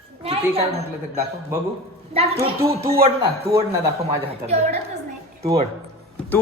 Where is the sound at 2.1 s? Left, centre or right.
Centre.